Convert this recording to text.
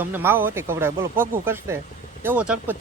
અમને માવો હતી કવડાય, બોલો પગું કસરે એવો ચડપટ.